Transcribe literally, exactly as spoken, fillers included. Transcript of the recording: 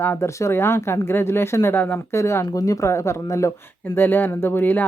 ആദർശ് പറയും, ആ കൺഗ്രാജുലേഷൻ എടാ, നമുക്കൊരു ആൺകുഞ്ഞ് പിറന്നല്ലോ, എന്തായാലും അനന്തപുരിയിൽ.